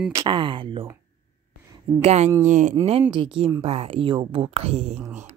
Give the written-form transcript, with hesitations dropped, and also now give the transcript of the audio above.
Zenhlalo kanye nendikimba yobuqhingi.